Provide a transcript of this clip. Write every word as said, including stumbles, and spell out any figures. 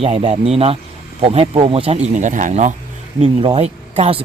หญ่แบบนี้เนาะผมให้โปรโมชั่นอีกหนึ่งกระถางเนาะหนึ่งร้อยเก้าสิบ